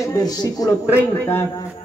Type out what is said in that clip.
Versículo 30.